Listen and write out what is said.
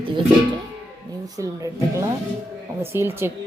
வச்சுட்டு new cylinder எடுத்துக்கலாம். அவங்க சீல் செக்.